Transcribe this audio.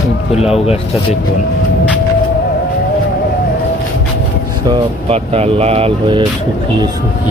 কিন্তু লাউ গাছটা দেখুন, সব পাতা লাল হয়ে শুকিয়ে শুকিয়ে।